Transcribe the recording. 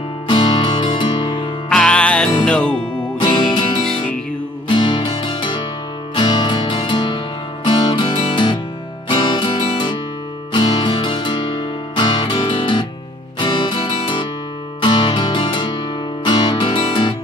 I know these hills.